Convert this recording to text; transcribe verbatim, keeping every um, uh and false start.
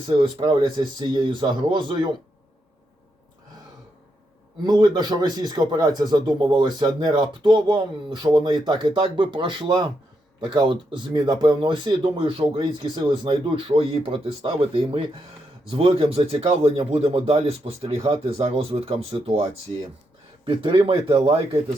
Сили справляться з цією загрозою. Ну, видно, що російська операція задумувалася не раптово, що вона і так, і так би пройшла. Така от зміна певного осі. Думаю, що українські сили знайдуть, що їй протиставити, і ми з великим зацікавленням будемо далі спостерігати за розвитком ситуації. Підтримайте, лайкайте.